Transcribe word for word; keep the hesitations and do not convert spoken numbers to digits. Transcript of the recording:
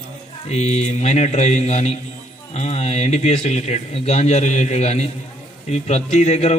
ఈ minor driving కానీ, N D P S related, ganja related కానీ, ఇవి ప్రతి దగ్గర.